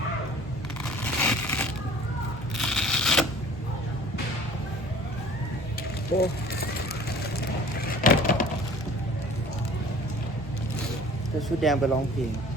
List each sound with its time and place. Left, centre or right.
1.0 s crushing: centre
2.6 s a sound: centre
6.1 s speech: left
7.9 s wood: left
11.4 s speech: centre